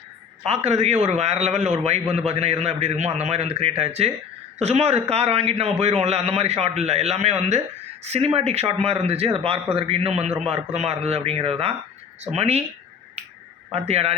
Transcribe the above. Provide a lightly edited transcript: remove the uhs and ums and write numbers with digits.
பார்க்குறதுக்கே ஒரு வேறு லெவலில் ஒரு வைப் வந்து பார்த்தீங்கன்னா இருந்தால் எப்படி இருக்குமோ அந்த மாதிரி வந்து கிரியேட் ஆச்சு. ஸோ சும்மா ஒரு கார் வாங்கிட்டு நம்ம போயிடுவோம்ல, அந்த மாதிரி ஷாட் இல்லை, எல்லாமே வந்து சினிமேட்டிக் ஷாட் மாதிரி இருந்துச்சு. அதை பார்ப்பதற்கு இன்னும் வந்து ரொம்ப அற்புதமாக இருந்தது அப்படிங்கிறது தான். ஸோ மணி பாத்தியாடா.